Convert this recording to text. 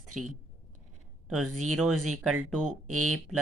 3। तो 0 is equal to a plus।